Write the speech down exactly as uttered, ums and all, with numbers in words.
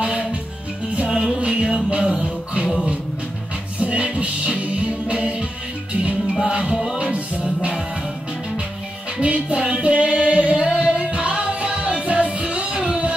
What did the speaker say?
Nzamuye amaboko sengushime, ndirimba hosana, witanze.